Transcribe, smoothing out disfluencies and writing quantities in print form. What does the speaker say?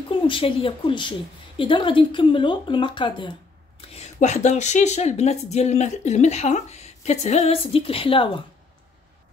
ومشى ليا كلشي. إذا غادي نكملوا المقادير. واحد الرشيشه البنات ديال الملحة كتهرس ديك الحلاوة.